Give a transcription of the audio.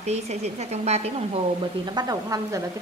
Sẽ diễn ra trong 3 tiếng đồng hồ, bởi vì nó bắt đầu 5 giờ và kết.